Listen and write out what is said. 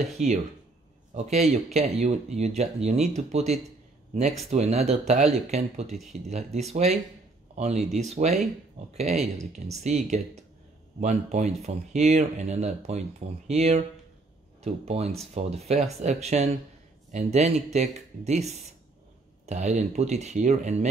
Here. Okay, you need to put it next to another tile. You can put it here like this way, only this way. Okay, as you can see, get 1 point from here and another point from here, 2 points for the first action, and then you take this tile and put it here and